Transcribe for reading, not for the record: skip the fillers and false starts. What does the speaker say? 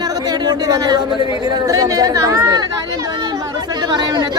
തേടി കിട്ടിയത്? ഇത്രയും നേരം താമസിക്കേണ്ട കാര്യം എന്തോ? ഈ റിസൾട്ട് പറയാൻ വേണ്ടി.